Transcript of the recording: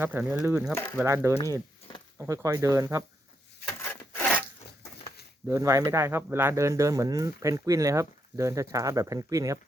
ครับแถวนี้ลื่นครับ เวลาเดินนี่ต้องค่อยๆเดินครับ เดินไวไม่ได้ครับ เวลาเดินเดินเหมือนเพนกวินเลยครับ เดินช้าๆแบบเพนกวินครับ